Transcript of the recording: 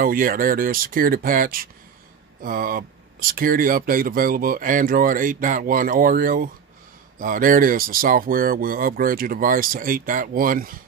Oh yeah, there it is. Security patch, security update available, Android 8.1 Oreo. There it is. The software will upgrade your device to 8.1.